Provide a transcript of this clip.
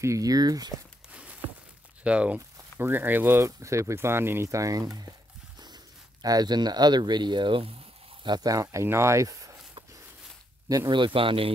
Few years. So we're getting ready to look, see if we find anything. As in the other video, I found a knife. Didn't really find anything.